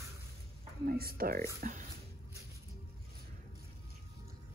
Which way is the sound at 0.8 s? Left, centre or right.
Right.